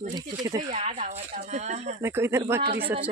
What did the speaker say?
देखो इधर बकरी सब।